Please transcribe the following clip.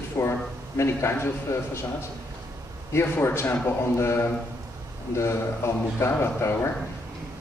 For many kinds of facades. Here, for example, on the Al Mutawa Tower,